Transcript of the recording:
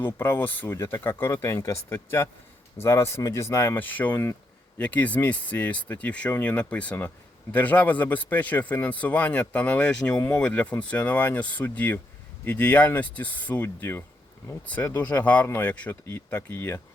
Правосуддя. Така коротенька стаття. Зараз ми дізнаємося, який зміст цієї статті, що в ній написано. Держава забезпечує фінансування та належні умови для функціонування судів і діяльності суддів. Ну, це дуже гарно, якщо так і є.